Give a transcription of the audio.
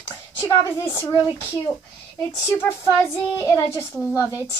She got me this really cute. It's super fuzzy and I just love it.